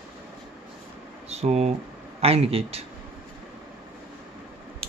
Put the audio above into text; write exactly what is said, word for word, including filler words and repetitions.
So AND gate.